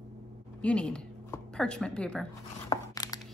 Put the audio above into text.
You need parchment paper.